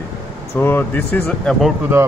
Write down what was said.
So this is about to the